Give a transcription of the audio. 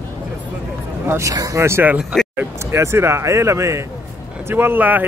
Mashallah. Ya sɩda a yeelame tɩ wallahi.